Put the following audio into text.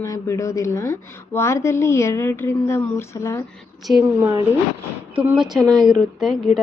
ಬಿಡೋದಿಲ್ಲ. ವಾರದಲ್ಲಿ 2ರಿಂದ 3 ಸಲ ಚೇಂಜ್ ಮಾಡಿ ತುಂಬ ಚೆನ್ನಾಗಿರುತ್ತೆ ಗಿಡ.